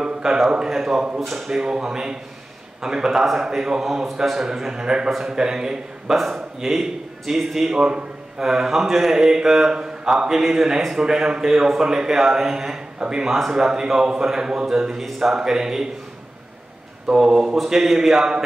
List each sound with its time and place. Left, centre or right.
0.0 s a sound: centre
0.7 s speech: centre
1.6 s speech: centre
7.8 s a sound: right
8.5 s speech: centre
13.5 s speech: centre
15.0 s speech: centre
15.3 s speech: centre
17.1 s speech: centre
17.6 s speech: centre